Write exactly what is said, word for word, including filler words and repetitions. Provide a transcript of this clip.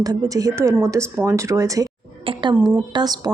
থাকবে, যেহেতু এর মধ্যে স্পঞ্জ রয়েছে, একটা মোটা স্পঞ্জ।